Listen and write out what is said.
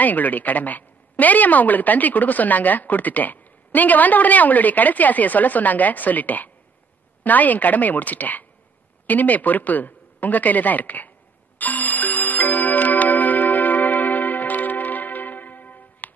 எங்களுடைய கடமை. மேரியம்மா உங்களுக்கு தந்தி கொடுக்க சொன்னாங்க, கொடுத்துட்டேன். நீங்க வந்த உடனே உங்களுடைய கடைசி ஆசையை சொல்ல சொன்னாங்க, சொல்லிட்டேன். நான் என் கடமையை முடிச்சிட்டேன். இனிமே பொறுப்பு உங்க கையில தான் இருக்கு.